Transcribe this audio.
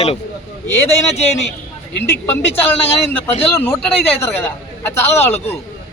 ఏదైనా చేయని ఇంటికి పంపించాలన్నా కానీ ప్రజలు నోటెడ్ అయితే అవుతారు కదా, అది చాలా వాళ్ళకు.